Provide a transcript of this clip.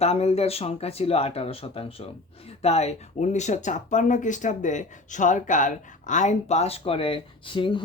তামিলদের সংখ্যা ছিল 18%। তাই 1956 খ্রিস্টাব্দে সরকার আইন পাশ করে।